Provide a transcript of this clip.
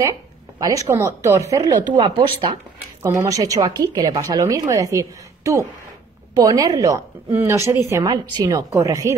¿Vale? Es como torcerlo tú a posta, como hemos hecho aquí, que le pasa lo mismo, es decir, tú ponerlo, no se dice mal, sino corregido.